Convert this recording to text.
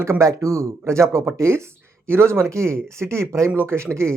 Welcome back to Raza Properties. ఈరోజు మనకి city prime లొకేషన్కి